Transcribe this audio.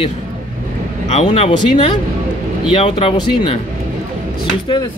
A una bocina y a otra bocina. Si ustedes